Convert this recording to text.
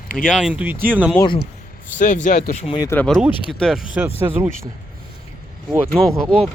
Я інтуїтивно можу все взяти, те, що мені треба. Ручки теж, все, все зручно. От, нога, оп.